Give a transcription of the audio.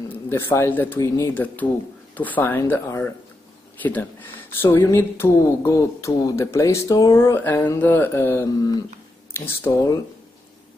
The file that we need to find are hidden. So you need to go to the Play Store and install.